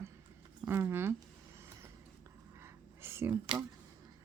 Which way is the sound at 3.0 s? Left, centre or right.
Right.